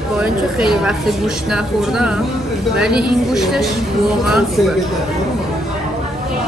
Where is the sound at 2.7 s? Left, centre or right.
Centre.